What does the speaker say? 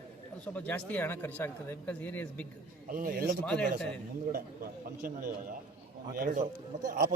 ಅದು ಸ್ವಲ್ಪ ಜಾಸ್ತಿ ಹಣ ಖರ್ಚಾಗ್ತದೆ, because area is big. ಅಲ್ಲ, ಎಲ್ಲದಕ್ಕೂ ಬೇಡ ಸರ್. ಮುಂದ್ಗಡೆ ಫಂಕ್ಷನ್ ನಡೆಯುವಾಗ ಎರಡು ಮತ್ತೆ.